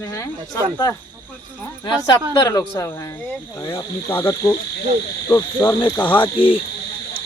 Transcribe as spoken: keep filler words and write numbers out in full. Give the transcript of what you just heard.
सत्तर, हाँ, सत्तर लोग सब हैं। दिखाया अपनी कागज को, तो सर ने कहा कि।